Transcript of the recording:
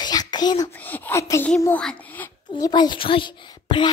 Я кинул, это лимон. Небольшой.